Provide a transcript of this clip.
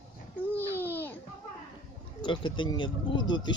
Нет. Как это нет? Будут.